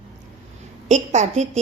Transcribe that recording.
એક પારધી.